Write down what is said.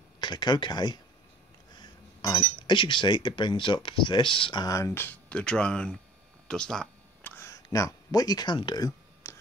Click OK, and as you can see, it brings up this and the drone does that. Now what you can do